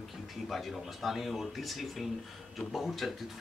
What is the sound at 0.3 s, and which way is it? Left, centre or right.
Speech, centre.